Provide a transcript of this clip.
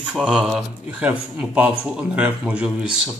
If you have more powerful nRF module with